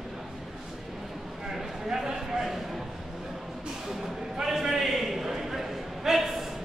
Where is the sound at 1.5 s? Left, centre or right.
Centre.